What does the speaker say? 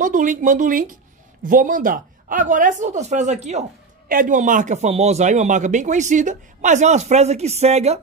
Manda o link, manda o link, vou mandar. Agora, essas outras fresas aqui, ó, é de uma marca famosa aí, uma marca bem conhecida, mas é uma fresa que cega.